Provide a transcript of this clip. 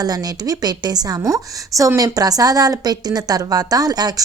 అనేటివి పెట్టేశాము. సో మేము ప్రసాదాలు పెట్టిన తర్వాత.